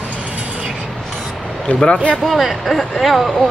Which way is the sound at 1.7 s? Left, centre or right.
Centre.